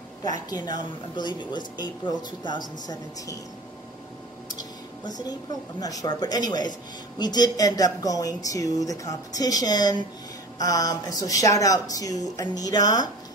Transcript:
Back in, I believe it was April 2017. Was it April? I'm not sure. But anyways, we did end up going to the competition. And so shout out to Anita.